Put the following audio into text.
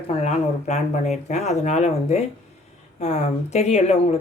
பண்ணலான்னு ஒரு பிளான் பண்ணியிருக்கேன். அதனால் வந்து தெரியல உங்களுக்கு.